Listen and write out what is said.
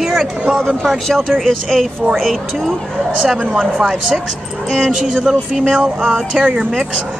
Here at the Paulden Park Shelter is A482-7156, and she's a little female terrier mix.